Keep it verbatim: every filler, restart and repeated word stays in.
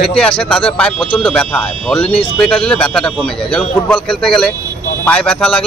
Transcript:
হেঁটে আসে তাদের পায়ে প্রচণ্ড ব্যথা হয়, ভলিনি স্প্রেটা দিলে ব্যথাটা কমে যায়। যেমন ফুটবল খেলতে গেলে পায়ে ব্যথা লাগলে।